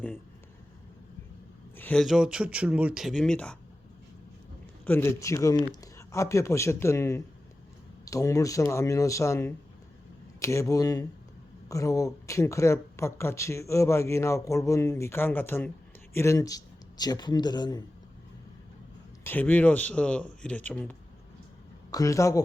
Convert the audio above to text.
해조 추출물 퇴비입니다. 그런데 지금 앞에 보셨던 동물성 아미노산, 계분, 그리고 킹크랩 같이 어박이나 골분, 미간 같은 이런 제품들은 퇴비로서 이래 좀 걸다고.